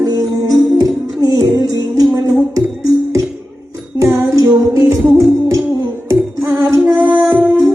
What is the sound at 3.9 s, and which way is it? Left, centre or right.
Music, right.